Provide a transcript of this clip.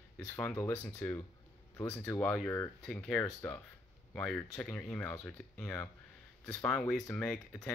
It's fun to listen to while you're taking care of stuff, while you're checking your emails, or just find ways to make